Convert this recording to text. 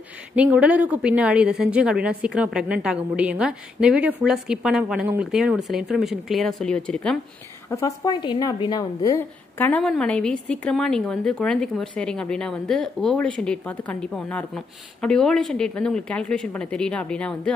நீங்கள் உடலுறவுக்கு பின்னாடி இதை செஞ்சீங்க அப்படின்னா சீக்கிரம் ப்ரெக்னென்ட் ஆக முடியுங்க. இந்த வீடியோ ஃபுல்லாக ஸ்கிப் பண்ணாம பண்ணுங்க. உங்களுக்கு தேவையான ஒரு சில இன்ஃபர்மேஷன் கிளியராக சொல்லி வச்சிருக்கேன். ஃபர்ஸ்ட் பாயிண்ட் என்ன அப்படின்னா வந்து கணவன் மனைவி சீக்கிரமாக நீங்கள் வந்து குழந்தைக்கு முயற்சி செய்கிறீங்க அப்படின்னா வந்து ஓவலேஷன் டேட் பார்த்து கண்டிப்பாக ஒன்றா இருக்கணும். அப்படி ஓவலேஷன் டேட் வந்து உங்களுக்கு கால்குலேஷன் பண்ண தெரியல அப்படின்னா வந்து